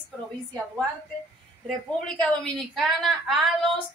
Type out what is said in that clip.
Provincia Duarte, República Dominicana, a los